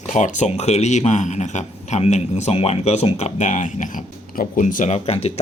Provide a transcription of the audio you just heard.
ถอดส่งเคอรี่มานะครับทำ1 ถึง 2 วันก็ส่งกลับได้นะครับ ขอบคุณสำหรับการติดตาม